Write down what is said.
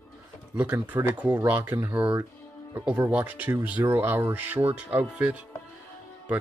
Looking pretty cool, rocking her Overwatch 2 0 hour short outfit. But